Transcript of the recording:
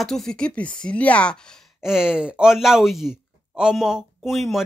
A tún fi kí Priscilla Ọláoyè ọmọ Queen.